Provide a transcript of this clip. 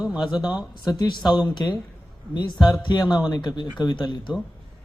माझं नाव सतीश साळुंखे. मी सारथी या नावाने कविता लिहितो.